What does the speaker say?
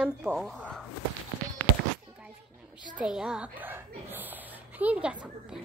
Simple. You guys can never stay up. I need to get something.